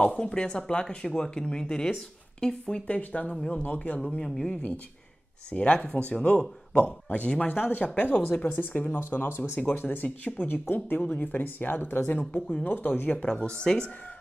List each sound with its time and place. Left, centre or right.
0.0 s speech: centre
2.9 s speech: left
3.6 s speech: left
4.2 s speech: centre; by 13.2 s left
13.2 s speech: centre